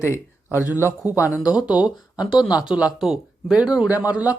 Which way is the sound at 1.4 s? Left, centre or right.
Left.